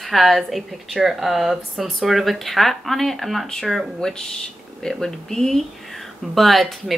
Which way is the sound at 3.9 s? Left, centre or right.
Left.